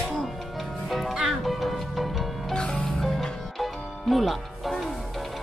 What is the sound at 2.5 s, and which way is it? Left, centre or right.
Music, centre.